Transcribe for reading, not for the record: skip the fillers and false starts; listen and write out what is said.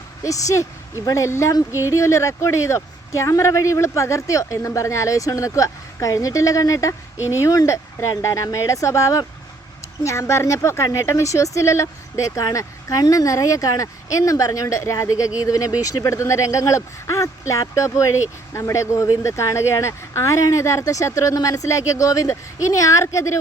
ഇശ്ശേ, ഇവളെല്ലാം വീഡിയോയിൽ റെക്കോർഡ് ചെയ്തോ, ക്യാമറ വഴി ഇവള് പകർത്തിയോ എന്നും പറഞ്ഞ് ആലോചിച്ചുകൊണ്ട് നിൽക്കുക. കഴിഞ്ഞിട്ടില്ല കണ്ണേട്ട, ഇനിയും ഉണ്ട് രണ്ടാനമ്മയുടെ സ്വഭാവം. ഞാൻ പറഞ്ഞപ്പോൾ കണ്ണേട്ടൻ വിശ്വസിച്ചില്ലല്ലോ. ദേ കാണ്, കണ്ണ് നിറയെ കാണ് എന്നും പറഞ്ഞുകൊണ്ട് രാധിക ഗീതുവിനെ ഭീഷണിപ്പെടുത്തുന്ന രംഗങ്ങളും ആ ലാപ്ടോപ്പ് വഴി നമ്മുടെ ഗോവിന്ദ് കാണുകയാണ്. ആരാണ് യഥാർത്ഥ ശത്രു എന്ന് മനസ്സിലാക്കിയ ഗോവിന്ദ് ഇനി ആർക്കെതിരെ